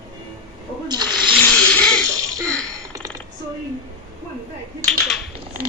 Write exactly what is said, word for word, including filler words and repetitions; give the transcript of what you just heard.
我本来所以我毋才会去出国。